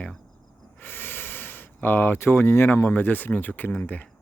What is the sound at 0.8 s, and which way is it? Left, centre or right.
Speech, left.